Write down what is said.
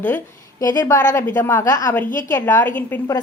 எதிர்பாராத விதமாக அவர் இயக்கிய லாரியின் பின்புற.